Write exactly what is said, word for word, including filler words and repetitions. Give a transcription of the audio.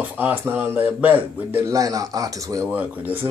Arsenal under your belt with the line of artists where you work with, you see?